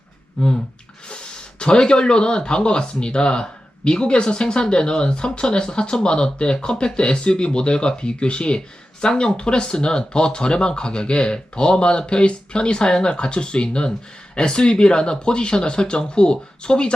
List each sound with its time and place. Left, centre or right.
0.4 s speech: left